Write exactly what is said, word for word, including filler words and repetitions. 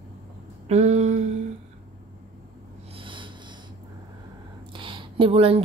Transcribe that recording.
Hmm. Di bulan